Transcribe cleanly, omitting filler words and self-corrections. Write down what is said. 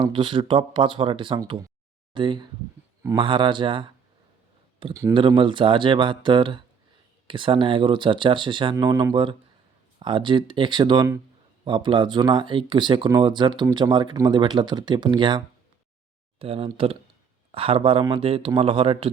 दुसरी top 5 variety सांगतो. ते महाराजा, परत निर्मलचा अजय 72, किसान ॲग्रोचा 496 नंबर, अजित 102 व आपला जुना 2189. जर तुमच्या मार्केटमध्ये भेटला तर ते पण घ्या. त्यानंतर हरभरामध्ये तुम्हाला व्हरायटी.